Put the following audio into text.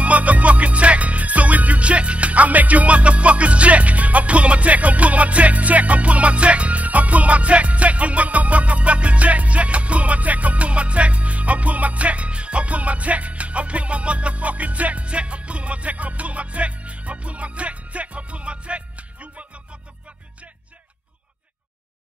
Motherfucking tech. So if you check, I make you motherfuckers check. I'm pulling my tech, I'm pulling my tech, tech, I'm pulling my tech, I'm pulling my tech, tech, you motherfuckers check, check. I'm pulling my tech, I'm pulling my tech, I'm pulling my tech, I'm pulling my tech, I'm pulling my motherfucking tech, tech, I'm pulling my tech, I'm pulling my tech, I'm pulling my tech, tech, I'm pulling my tech. You motherfucker check, check.